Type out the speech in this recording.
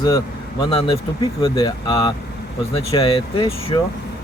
Вона не в тупік веде, а означає те, що.